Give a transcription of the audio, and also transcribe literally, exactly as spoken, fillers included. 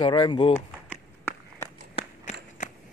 Rembo.